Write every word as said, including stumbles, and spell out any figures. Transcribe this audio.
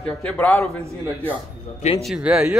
Aqui, ó, quebraram o vizinho daqui, ó. Quem tiver aí,